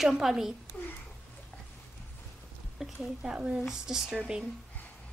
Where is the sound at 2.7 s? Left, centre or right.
Centre.